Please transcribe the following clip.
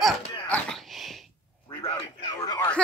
Rerouting power to Arc.